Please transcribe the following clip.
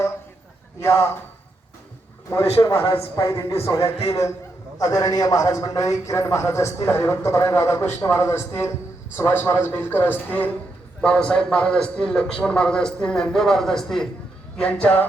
या मोरेश्वर महाराज पायदिंडी सोहळ्यातील आदरणीय महाराज मंडळी किरण महाराज असतील, हरिभक्तपरायण राधाकृष्ण महाराज असतील, सुभाष महाराज बेलकर असतील, बाबासाहेब महाराज असतील, लक्ष्मण महाराज असतील, ज्ञानदेव महाराज असतील, यांच्या.